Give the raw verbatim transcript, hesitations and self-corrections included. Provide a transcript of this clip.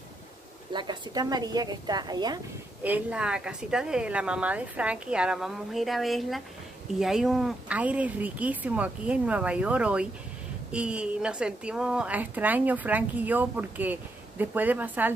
La casita amarilla que está allá es la casita de la mamá de Frankie. Ahora vamos a ir a verla. Y hay un aire riquísimo aquí en Nueva York hoy. Y nos sentimos extraños, Frankie y yo, porque después de pasar